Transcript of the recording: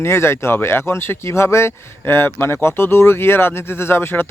নিয়ে যাইতে হবে। এখন সে কিভাবে মানে কত দূর গিয়ে রাজনীতিতে যাবে সেটা।